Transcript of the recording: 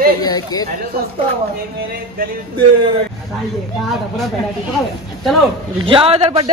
ये है केक। चलो जाओ इधर बर्थडे।